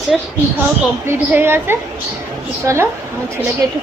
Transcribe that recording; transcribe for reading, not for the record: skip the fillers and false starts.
খাওয়া কমপ্লিট হয়ে গেছে। চলো আমার ছেলেকে একটু।